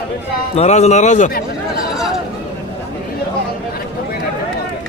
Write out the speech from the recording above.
నారాజు నారాజు.